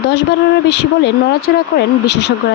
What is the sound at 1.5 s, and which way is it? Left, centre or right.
Speech, left.